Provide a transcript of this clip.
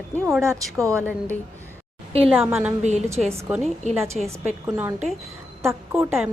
వడార్చుకోవాలండి. ఇలా మనం వీలు చేసుకొని ఇలా చేసి పెట్టుకున్నాం అంటే తక్కువ టైం.